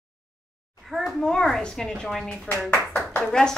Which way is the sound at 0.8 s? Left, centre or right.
Centre.